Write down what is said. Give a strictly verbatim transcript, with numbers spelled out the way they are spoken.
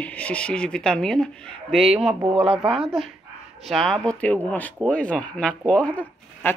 Xixi de vitamina. Dei uma boa lavada. Já botei algumas coisas, ó, na corda.